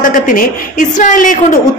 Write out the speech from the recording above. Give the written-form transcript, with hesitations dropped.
കൊലപാതകത്തിന് ഇസ്രായേലിനെ കൊണ്ട്.